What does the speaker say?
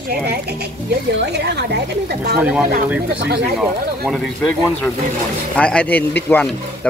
Để cái giữa giữa vậy đó, họ để cái miếng thịt bò. Which one you want me to leave the seasoning off? One of these big ones or these ones? I think big one. The